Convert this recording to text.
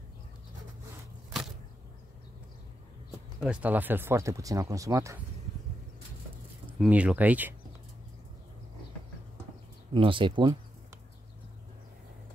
Ăsta la fel foarte puțin a consumat. În mijloc aici. Nu o să-i pun.